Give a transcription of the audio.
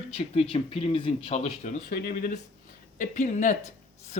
Çıktığı için pilimizin çalıştığını söyleyebiliriz. Pil net.